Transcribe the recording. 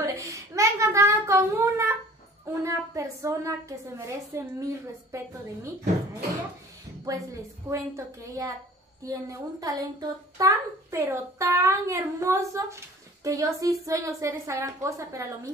Me he encontrado con una persona que se merece mi respeto de mí, a ella. Pues les cuento que ella tiene un talento tan, pero tan hermoso que yo sí sueño ser esa gran cosa, pero a lo mismo.